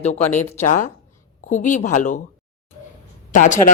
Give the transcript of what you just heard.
দোকানের চা খুবই ভালো। তাছাড়া।